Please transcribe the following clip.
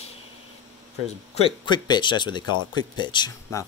Quick pitch, that's what they call it. Quick pitch, not